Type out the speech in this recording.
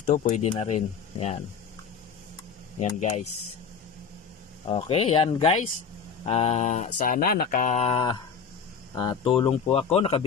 Ito pwede na rin. Yan. Yan guys. Okay, yan guys. Sana tulong po ako,